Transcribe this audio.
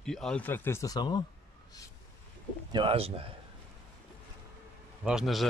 I Alltrack to jest to samo? Nieważne. Ważne, że